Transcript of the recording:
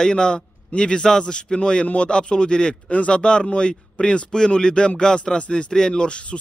Ne vizează și pe noi în mod absolut direct. În zadar noi, prin spânul, le dăm gaz transnistrienilor și